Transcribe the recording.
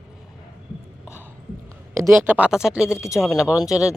দু একটা পাতা ছাটলে এদের কিছু হবে না, বরঞ্চ এরা।